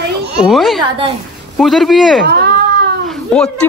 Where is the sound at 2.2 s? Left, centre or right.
Right.